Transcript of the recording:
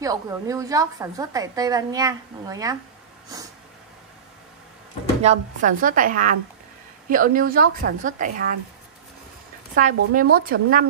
Hiệu kiểu New York, sản xuất tại Tây Ban Nha mọi người nhá. Nhầm, sản xuất tại Hàn. Hiệu New York sản xuất tại Hàn. Size 41.5.